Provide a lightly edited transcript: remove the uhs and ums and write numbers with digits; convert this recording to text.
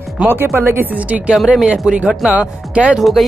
मौके पर लगे सीसीटीवी कैमरे में यह पूरी घटना कैद हो गई।